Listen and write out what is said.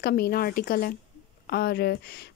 का main article है और।